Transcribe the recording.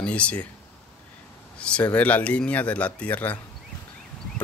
Planicie. Se ve la línea de la tierra.